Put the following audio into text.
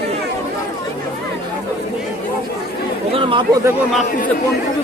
ওখানে মাপো, দেখো মাপ দিচ্ছে কোন।